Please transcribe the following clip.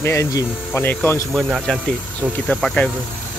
Main engine on aircon semua nak cantik. So kita pakai.